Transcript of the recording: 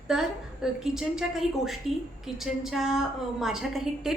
तर किचनच्या काही गोष्टी, किचनच्या माझ्या काही टिप्स.